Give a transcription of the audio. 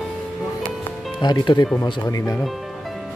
Ah, dito tayo pumasok kanina, no?